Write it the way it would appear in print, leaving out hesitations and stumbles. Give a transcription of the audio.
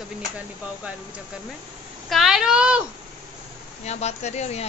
कभी निकल नहीं पाऊँ कायरू के चक्कर में। कायरू यहाँ बात कर रही है और यहाँ।